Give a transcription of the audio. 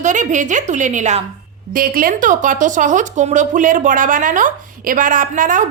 ধরে ভেজে তুলে নিলাম। দেখলেন তো কত সহজ কুমড়ো ফুলের বড়া বানানো। এবার আপনারাও।